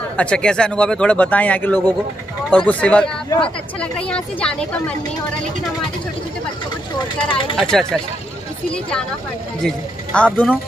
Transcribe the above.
अच्छा, कैसा अनुभव है, थोड़ा बताएं यहाँ के लोगों को और कुछ सेवा। बहुत अच्छा लग रहा है, यहाँ से जाने का मन नहीं हो रहा, लेकिन हमारे छोटे छोटे बच्चों को छोड़कर आए हैं। अच्छा, इसीलिए जाना पड़ रहा है। जी जी। आप दोनों?